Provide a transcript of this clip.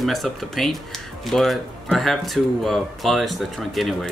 Mess up the paint, but I have to polish the trunk anyway.